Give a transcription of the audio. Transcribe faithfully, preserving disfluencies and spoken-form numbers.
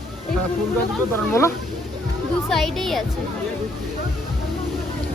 হ্যাঁ, ফুল গাছগুলো দারুণ বলো। দু সাইডেই আছে।